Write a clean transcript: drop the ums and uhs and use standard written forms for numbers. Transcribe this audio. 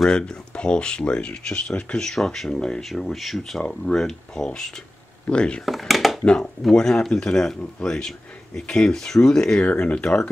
Red pulse laser, just a construction laser which shoots out red pulsed laser. Now, what happened to that laser? It came through the air in a dark